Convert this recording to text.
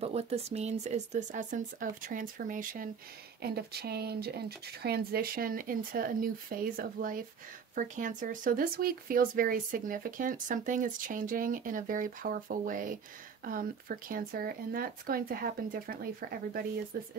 But what this means is this essence of transformation and of change and transition into a new phase of life for Cancer. So this week feels very significant. Something is changing in a very powerful way for Cancer, and that's going to happen differently for everybody, as this